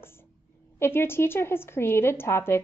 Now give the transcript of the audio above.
If your teacher has created topics